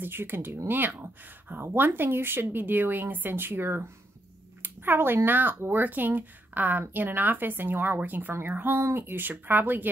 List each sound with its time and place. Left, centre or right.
0.0 s speech: right